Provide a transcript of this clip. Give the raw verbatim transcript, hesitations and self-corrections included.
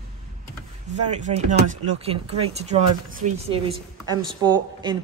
Very, very nice looking, great to drive three Series M Sport in.